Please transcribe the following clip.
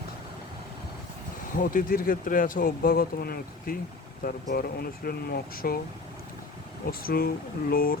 অতিথির ক্ষেত্রে আছে অভ্যাগত মানে অতিথি, তারপর অনুশীলন মৎস্য, অশ্রু লোর।